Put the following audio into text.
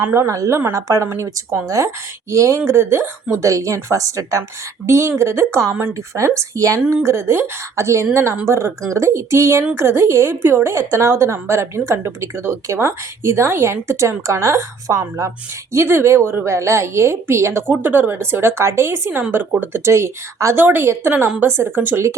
Formula நல்லா மனப்பாடம் பண்ணி வச்சுக்கோங்க. ஏங்கிறது முதல் எண், ஃபஸ்ட்டு டேர்ம். டிங்கிறது காமன் டிஃப்ரென்ஸ், என்ங்கிறது அதில் என்ன நம்பர் இருக்குங்கிறது, டிஎன்ங்கிறது ஏபியோட எத்தனாவது நம்பர் அப்படின்னு கண்டுபிடிக்கிறது. ஓகேவா? இதுதான் nth டேர்முக்கான ஃபார்முலா. இதுவே ஒருவேளை ஏபி அந்த கூட்டுத்தொடர் வரிசையோட கடைசி நம்பர் கொடுத்துட்டு அதோட எத்தனை நம்பர்ஸ் இருக்குன்னு சொல்லி.